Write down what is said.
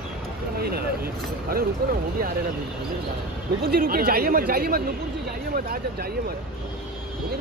अरे रुको ना, वो भी आ रहे ना। नुपुर जी रुकिए, जाइए मत, जाइए मत नुपुर जी, जाइए मत, आज जाइए मत।